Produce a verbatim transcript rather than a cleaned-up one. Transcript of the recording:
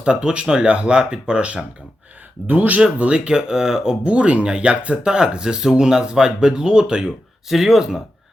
Остаточно лягла під Порошенком. Дуже велике е, обурення, як це так, З С У назвать бедлотою. Серйозно?